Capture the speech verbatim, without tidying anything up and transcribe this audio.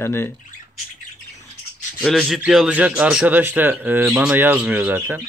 Yani öyle ciddiye alacak arkadaş da e, bana yazmıyor zaten.